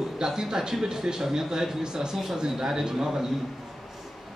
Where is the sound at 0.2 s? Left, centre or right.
Centre.